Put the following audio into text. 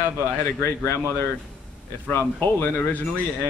I had a great grandmother from Poland originally,